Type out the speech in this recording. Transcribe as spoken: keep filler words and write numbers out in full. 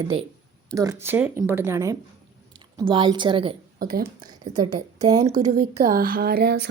ഇത് കുറച്ച് ഇമ്പോർട്ടന്റ് ആണ്. വാൽച്ചിറക്. ഓക്കെ, ഇരുപത്തെട്ട്. തേൻകുരുവിക്ക് ആഹാര.